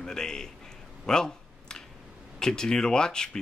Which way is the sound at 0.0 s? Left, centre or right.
Centre.